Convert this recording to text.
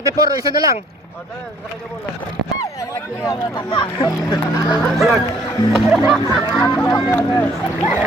34, isa na lang. O, tara, sakay ka muna.